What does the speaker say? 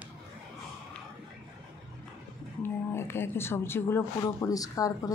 একে একে সবজিগুলো পুরো পরিষ্কার করে।